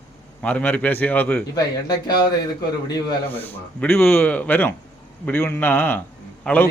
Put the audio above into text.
மாறி மாறி பேசியாவது. இப்போ என்னைக்காவது இதுக்கு ஒரு விடிவு காலம் வருமா? விடிவு வரும். விடிவுன்னா அளவு.